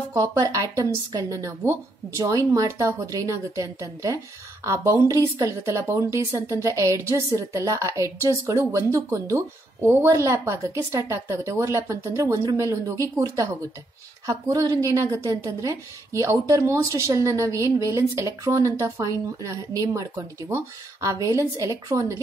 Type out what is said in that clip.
Copper atoms ಗಳನ್ನ ನಾವು join ಮಾಡ್ತಾ ಹೋದ್ರೆ ಏನಾಗುತ್ತೆ ಅಂತಂದ್ರೆ, ಆ ಬೌಂಡ್ರೀಸ್ ಗಳಿರುತ್ತಲ್ಲ, ಬೌಂಡ್ರೀಸ್ ಅಂತಂದ್ರೆ ಎಡ್ಜಸ್ ಇರುತ್ತಲ್ಲ, ಆ ಎಡ್ಜಸ್ಗಳು ಒಂದಕ್ಕೊಂದು ಓವರ್ಲ್ಯಾಪ್ ಆಗಕ್ಕೆ ಸ್ಟಾರ್ಟ್ ಆಗ್ತಾ ಹೋಗುತ್ತೆ. ಓವರ್ಲ್ಯಾಪ್ ಅಂತಂದ್ರೆ ಒಂದ್ರ ಮೇಲೆ ಒಂದು ಹೋಗಿ ಕೂರ್ತಾ ಹೋಗುತ್ತೆ. ಆ ಕೂರೋದ್ರಿಂದ ಏನಾಗುತ್ತೆ ಅಂತಂದ್ರೆ, ಈ outer most shell ನ ನಾವ್ ಏನ್ ವೇಲೆನ್ಸ್ ಎಲೆಕ್ಟ್ರಾನ್ ಅಂತ ಫೈನ್ ನೇಮ್ ಮಾಡ್ಕೊಂಡಿದೀವೋ, ಆ ವೇಲೆನ್ಸ್ ಎಲೆಕ್ಟ್ರಾನ್ ಅಲ್ಲಿ.